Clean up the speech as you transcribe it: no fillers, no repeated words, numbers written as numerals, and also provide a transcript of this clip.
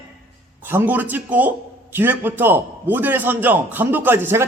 광고를 찍고 기획부터 모델 선정, 감독까지 제가.